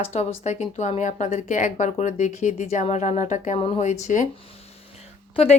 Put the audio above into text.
Last অবস্থায় কিন্তু আমি আপনাদেরকে একবার করে দেখিয়ে দিই যে আমার রান্নাটা কেমন হয়েছে। তো।